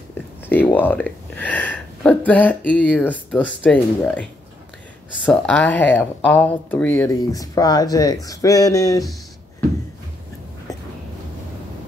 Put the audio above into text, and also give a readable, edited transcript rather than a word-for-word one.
She wanted. But that is the Stingray. So I have all three of these projects finished.